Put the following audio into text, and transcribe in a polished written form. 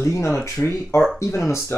Lean on a tree or even on a stone.